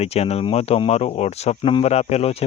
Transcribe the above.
ચેનલમાં. તો અમારો વોટ્સઅપ નંબર આપેલો છે.